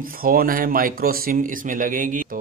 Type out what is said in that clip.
Phone है, micro SIM इसमें लगेगी। तो।